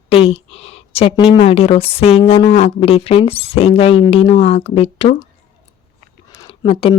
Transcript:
ಚಟ್ನಿ ಮಾಡಿರೋ ಶೇಂಗಾನೂ ಹಾಕಿಬಿಡಿ ಫ್ರೆಂಡ್ಸ್. ಶೇಂಗಾ ಹಿಂಡಿನೂ ಹಾಕಿಬಿಟ್ಟು ಮತ್ತು.